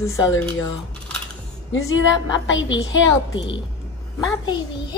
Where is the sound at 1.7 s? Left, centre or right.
Left.